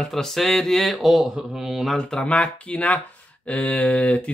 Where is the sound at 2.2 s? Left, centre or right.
Left.